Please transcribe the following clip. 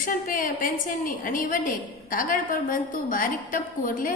પેન્સિલની અણી વડે કાગળ પર બનતું બારીક ટપકું એટલે.